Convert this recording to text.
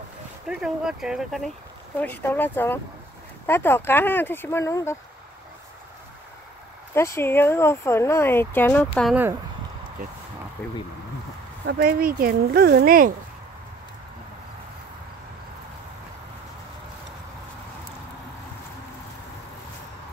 Tôi trong có trẻ rồi cái này, tôi chỉ tao là rồi. Ta tỏ cá ha, thì chỉ mà nóng đâu. Ta chỉ có phở nó chả nó ta nè. Ở bên vì chuyện lử nè.